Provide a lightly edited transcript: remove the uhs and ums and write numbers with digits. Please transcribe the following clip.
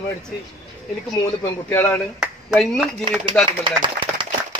മേടിച്ച് എനിക്ക് 3 പെൺകുട്ടികളാണ്. ഞാൻ ഇന്നും ജീവിക്കുന്നത് അതുപോലെ തന്നെ.